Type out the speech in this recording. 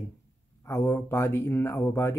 Our body, in our body.